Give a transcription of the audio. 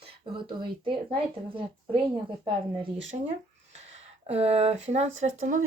Ви готові йти. Знаєте, ви вже прийняли певне рішення. Фінансове становище.